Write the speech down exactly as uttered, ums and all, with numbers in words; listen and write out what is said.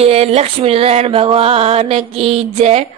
ये लक्ष्मी नारायण भगवान की जय।